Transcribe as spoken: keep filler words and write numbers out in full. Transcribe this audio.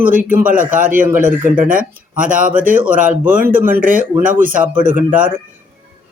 முறிக்கும் பல காரியங்கள் இருக்கின்றன. அதாவது ஒரு ஆள் வேண்டுமென்றே உணவு சாப்பிடுகின்றார்.